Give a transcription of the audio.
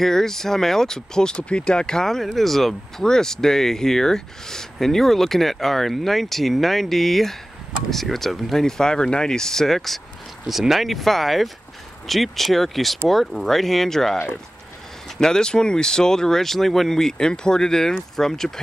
Here's I'm Alex with PostalPete.com, and it is a brisk day here. And you are looking at our 1990, let me see if it's a 95 or 96. It's a 95 Jeep Cherokee Sport right-hand drive. Now this one we sold originally when we imported it in from Japan.